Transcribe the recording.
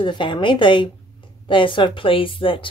The family, they are so pleased that